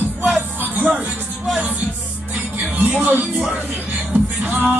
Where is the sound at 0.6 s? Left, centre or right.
Right.